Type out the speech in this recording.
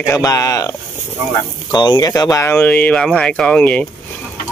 Cả ba còn chắc cả 30, 32 con gì.